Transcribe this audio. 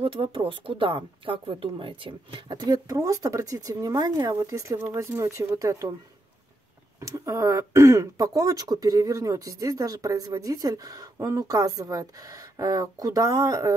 Вот вопрос, куда, как вы думаете? Ответ прост, обратите внимание, вот если вы возьмете вот эту упаковочку, перевернете, здесь даже производитель, он указывает, куда